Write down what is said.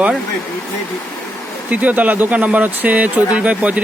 তৃতীয় তলা, দোকান নাম্বার হচ্ছে 34/35।